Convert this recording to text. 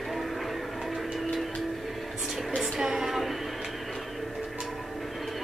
Let's take this guy out.